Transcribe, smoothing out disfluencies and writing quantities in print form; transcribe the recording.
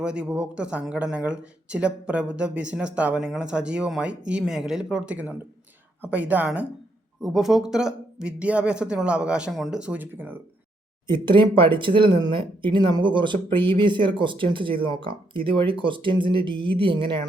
നിരവധി ഉപഭോക്തൃ സംഘടനകൾ, ചില പ്രബുദ്ധ ബിസിനസ് സ്ഥാപനങ്ങളും സജീവമായി ഈ മേഖലയിൽ പ്രവർത്തിക്കുന്നുണ്ട്. അപ്പോൾ ഇതാണ് ഉപഭോക്തൃ വിദ്യാഭ്യാസത്തിനുള്ള അവകാശം കൊണ്ട് സൂചിപ്പിക്കുന്നത്. ഇത്രയും പഠിച്ചതിൽ നിന്ന് ഇനി നമുക്ക് കുറച്ച് previous year questions ചെയ്ത് നോക്കാം. ഇതുവഴി ക്വസ്റ്റ്യൻസിന്റെ രീതി എങ്ങനെയാണ്.